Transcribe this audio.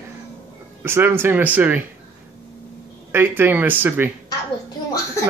17 Mississippi. 18 Mississippi. That was too much.